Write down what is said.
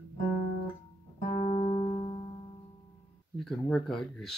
You can work out your